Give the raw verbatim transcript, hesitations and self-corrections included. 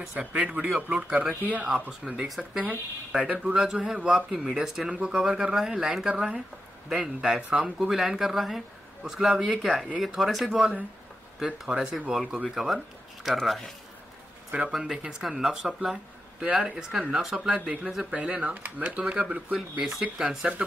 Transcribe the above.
Separate video upload कर रखी है, आप उसमें देख सकते हैं। पैराइटल प्लूरा जो है वो आपकी मीडियास्टेनम को कवर कर रहा है, लाइन कर रहा है, then diaphragm को भी लाइन कर रहा है। उसके अलावा ये क्या है, ये थोरेसिक वॉल है, तो ये थोरेसिक वॉल को भी कवर कर रहा है। फिर अपन देखें इसका नर्व सप्लाई। तो यार इसका नर्व सप्लाई देखने से पहले ना मैं तुम्हें क्या बिल्कुल बेसिक कंसेप्ट।